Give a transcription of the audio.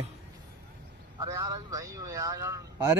अरे यार अभी वहीं हूँ यार। अरे।